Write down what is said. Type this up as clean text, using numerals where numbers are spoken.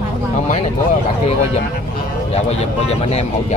Không, máy này của bạn kia quay giùm. Dạ quay giùm anh em hỗ trợ.